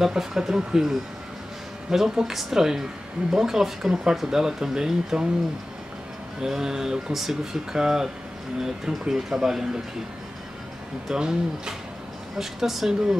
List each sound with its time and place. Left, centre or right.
0.0 s speech: centre
6.4 s speech: centre
11.1 s speech: centre
12.4 s speech: centre